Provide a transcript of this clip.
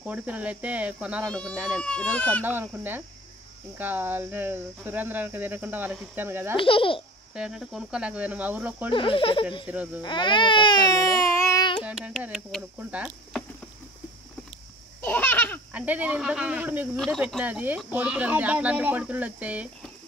కోడి పిల్లలు అయితే కొనాలనుకున్నా నేను, ఈరోజు కొందాం అనుకున్నా. ఇంకా సురేంద్రకి తినకుండా వాళ్ళకి ఇచ్చాను కదా. సో ఏంటంటే కొనుక్కోలేకపోయాను. మా ఊర్లో కోడి పిల్లలు వచ్చాయి ఫ్రెండ్స్ ఈరోజు. మళ్ళీ రేపు వస్తాను నేను. సో ఏంటంటే రేపు కొనుక్కుంటా. అంటే నేను ఇంతకుముందు కూడా మీకు వీడియో పెట్టినది కోడి పిల్లలు, అట్లాంటి కోడి పిల్లలు వచ్చాయి.